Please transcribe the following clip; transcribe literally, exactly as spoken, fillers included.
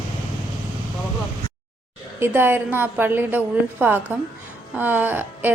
ഇതായിരുന്നു ആ പള്ളിയുടെ ഉൾഭാഗം.